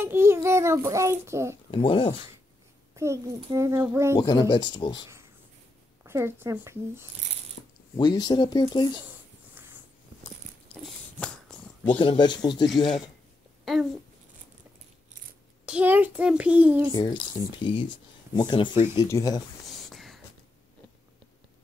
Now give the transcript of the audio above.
Piggies in a blanket. And what else? Piggies in a blanket. What kind of vegetables? Carrots and peas. Will you sit up here, please? What kind of vegetables did you have? Carrots and peas. Carrots and peas. And what kind of fruit did you have?